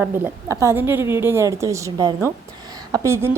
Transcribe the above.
പറമ്പിൽ. അപ്പോൾ അതിന്റെ ഒരു വീഡിയോ ഞാൻ എടുത്തു വെച്ചിട്ടുണ്ടായിരുന്നു. അപ്പോൾ ഇതിന്റെ.